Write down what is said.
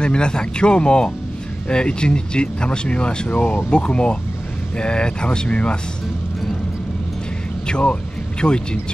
ね、皆さん今日も、一日楽しみましょう。僕も、楽しみます。今日一日。